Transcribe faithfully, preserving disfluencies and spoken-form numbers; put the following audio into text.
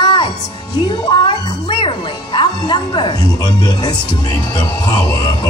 Odds. You are clearly outnumbered. You underestimate the power.